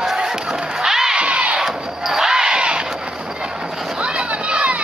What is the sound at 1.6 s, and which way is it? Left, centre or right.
Crowd, centre.